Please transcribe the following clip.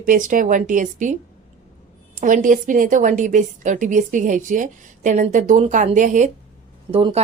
Paste आहे 1 TSP, 1 TSP नाही तर 1 TBSP घ्यायची आहे. त्यानंतर 2 कांदे आहेत, 2.